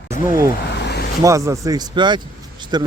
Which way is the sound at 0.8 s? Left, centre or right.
Left.